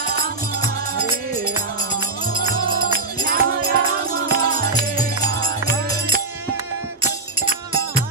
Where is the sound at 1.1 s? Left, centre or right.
Right.